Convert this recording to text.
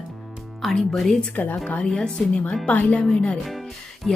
आणि बरेच कलाकार या सिनेमात पाहायला मिळणार आहे.